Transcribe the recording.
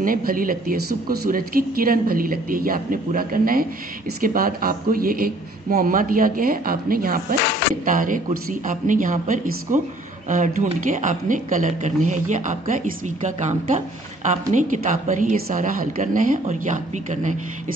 भली लगती है, सुबह को सूरज की किरण भली लगती है। ये आपने पूरा करना है। इसके बाद आपको ये एक मुअम्मा दिया गया है, आपने यहाँ पर तारे कुर्सी, आपने यहाँ पर इसको ढूंढ के आपने कलर करने हैं। ये आपका इस वीक का काम था। आपने किताब पर ही ये सारा हल करना है और याद भी करना है।